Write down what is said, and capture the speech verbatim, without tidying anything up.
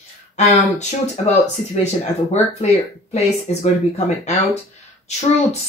Um, truth about situation at the workplace is going to be coming out. Truths.